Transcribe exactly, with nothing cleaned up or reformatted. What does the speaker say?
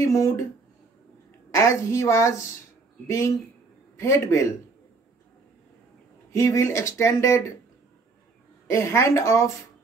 Mood as he was being fed well. He will extended a hand of.